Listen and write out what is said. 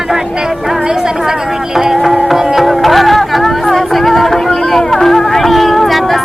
वाटतंय, खूप दिवसांनी सगळे भेटलेले आहेत. मम्मी, पप्पा, काकू असेल, सगळेजण भेटलेले आहेत आणि जात.